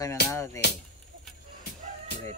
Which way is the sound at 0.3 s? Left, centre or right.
Centre.